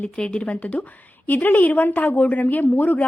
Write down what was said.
Thread ಇರುವಂಥದ್ದು. ಇದರಲ್ಲಿ ಇರುವಂತಹ ಗೋಲ್ಡ್ ನಮಗೆ 3 ಗ್ರಾಮ್.